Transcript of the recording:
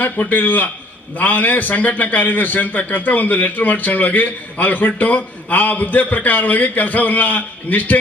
ಕೊಟ್ಟಿರಲಿಲ್ಲ. ನಾನೇ ಸಂಘಟನಾ ಕಾರ್ಯದರ್ಶಿ ಅಂತಕ್ಕಂಥ ಒಂದು ಲೆಟರ್ ಮಾಡ್ಕೊಂಡು ಹೋಗಿ ಅಲ್ಲಿ ಕೊಟ್ಟು ಆ ಹುದ್ದೆ ಪ್ರಕಾರವಾಗಿ ಕೆಲಸವನ್ನು ನಿಷ್ಠೆ.